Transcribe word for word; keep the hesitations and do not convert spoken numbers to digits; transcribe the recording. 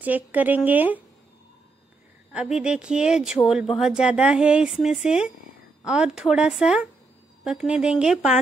Check करेंगे। अभी देखिए झोल बहुत ज़्यादा है इसमें से, और थोड़ा सा पकने देंगे पाँच।